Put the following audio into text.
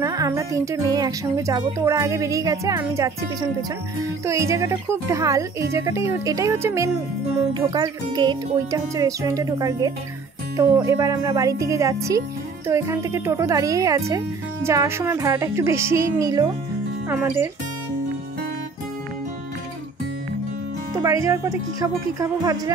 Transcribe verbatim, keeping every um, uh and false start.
না, আমরা তিনটে মেয়ে একসঙ্গে যাব। তো ওরা আগে বেরিয়ে গেছে, আমি যাচ্ছি পেছন পেছন। তো এই জায়গাটা খুব ঢাল, এই জায়গাটাই এটাই হচ্ছে মেন ঢোকার গেট, ওইটা হচ্ছে রেস্টুরেন্টে ঢোকার গেট। তো এবার আমরা বাড়ির দিকে যাচ্ছি। তো এখান থেকে টোটো দাঁড়িয়েই আছে, যাওয়ার সময় ভাড়াটা একটু বেশিই নিল আমাদের। তো বাড়ি যাওয়ার পথে কী খাবো কী খাবো ভাবছিলাম।